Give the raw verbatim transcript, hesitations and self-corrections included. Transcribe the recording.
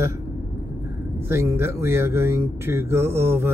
Thing that we are going to go over.